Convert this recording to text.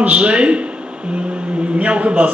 Andrzej miał chyba